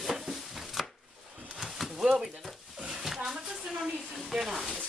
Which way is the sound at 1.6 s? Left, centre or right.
Centre.